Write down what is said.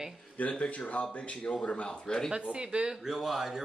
Get a picture of how big she can open her mouth. Ready? Let's see, Boo. Real wide. Here.